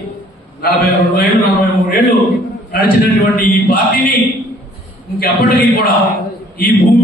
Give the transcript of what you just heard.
42 ఏళ్ళు 43 ఏళ్ళు నడిచినటువంటి ఈ పార్టీని ఇంకెప్పటికీ కూడా ఈ భూమి.